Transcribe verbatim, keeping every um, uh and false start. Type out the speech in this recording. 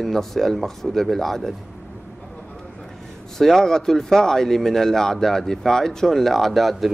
النص المقصود بالعدد. صياغة الفاعل من الأعداد، فاعل شون الأعداد.